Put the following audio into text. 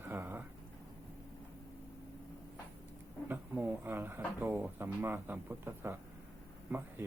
ถา Namo arahato sammāsambuddhassa